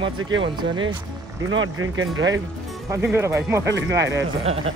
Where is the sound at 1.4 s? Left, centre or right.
Right.